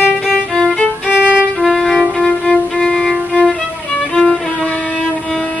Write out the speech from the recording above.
(no speech)